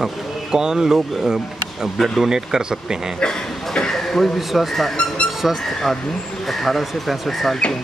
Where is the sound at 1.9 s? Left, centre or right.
Centre.